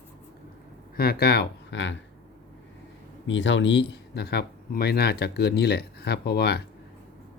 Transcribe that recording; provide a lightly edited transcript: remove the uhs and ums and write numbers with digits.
59มีเท่านี้นะครับ ไม่น่าจะเกินนี้แหละนะครับ เพราะว่า